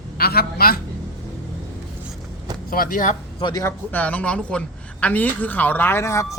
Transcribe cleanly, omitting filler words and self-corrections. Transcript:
อ่ะครับมา สวัสดีครับ สวัสดีครับน้องๆทุกคน อันนี้คือข่าวร้ายนะครับ